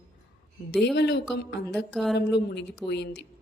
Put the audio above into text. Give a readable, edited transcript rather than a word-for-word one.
దేవలోకం అంధకారంలో మునిగిపోయింది.